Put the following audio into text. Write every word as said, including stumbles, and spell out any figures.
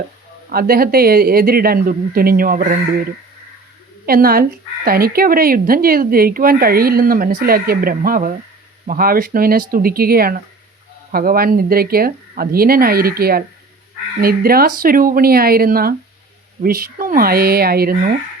അദ്ദേഹത്തെ എതിരിടാൻ തുനിഞ്ഞു അവർ രണ്ടുപേരും. എന്നാൽ തനിക്കവരെ യുദ്ധം ചെയ്ത് ജയിക്കുവാൻ കഴിയില്ലെന്ന് മനസ്സിലാക്കിയ ബ്രഹ്മാവ് മഹാവിഷ്ണുവിനെ സ്തുതിക്കുകയാണ്. ഭഗവാൻ നിദ്രയ്ക്ക് അധീനനായിരിക്കയാൽ നിദ്രാസ്വരൂപിണിയായിരുന്ന വിഷ്ണുമായയായിരുന്നു.